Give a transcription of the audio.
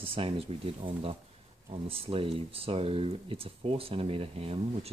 The same as we did on the sleeve. So it's a 4 centimeter hem, which